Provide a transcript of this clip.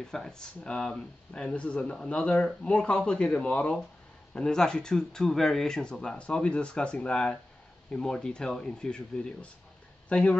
Effects. And this is another more complicated model, and there's actually two variations of that. So I'll be discussing that in more detail in future videos. Thank you.